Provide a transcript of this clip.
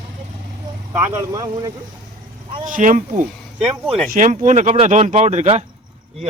કાગળમાં હું નાખ્યું? શેમ્પુ. શેમ્પુ ને શેમ્પુ અને કપડાં ધોવાનું પાવડર કા. એ.